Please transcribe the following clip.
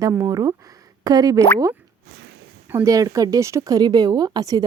3 ಕರಿಬೇವು, ಒಂದೆರಡು ಕಡ್ಡಿಯಷ್ಟು ಕರಿಬೇವು ಹಸಿದ.